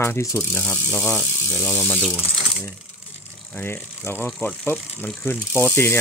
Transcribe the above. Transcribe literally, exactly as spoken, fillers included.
มากที่สุดนะครับ แล้วก็เดี๋ยวเราเรามาดูนี่ อันนี้เราก็กดปุ๊บมันขึ้นปกติเนี่ย